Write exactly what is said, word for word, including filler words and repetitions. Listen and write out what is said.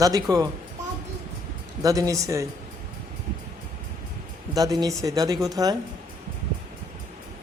দাদি কো? দাদি নিচে, দাদি নিচে, দাদি কোথায়?